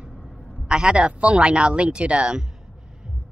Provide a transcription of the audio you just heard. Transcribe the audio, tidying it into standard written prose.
I had a phone right now linked to the